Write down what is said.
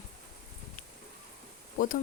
প্রথম।